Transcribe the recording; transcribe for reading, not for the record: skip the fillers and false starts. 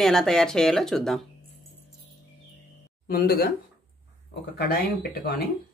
ఎలా తయారు చేయాలో చూద్దాం. ముందుగా ఒక కడాయిని పెట్టుకొని.